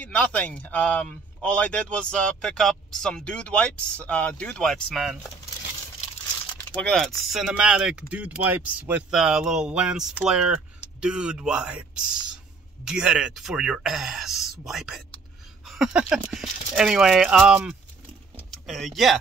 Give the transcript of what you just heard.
Nothing. All I did was pick up some Dude Wipes. Dude Wipes, man. Look at that. Cinematic Dude Wipes with a little lens flare. Dude Wipes. Get it for your ass. Wipe it. Anyway, yeah.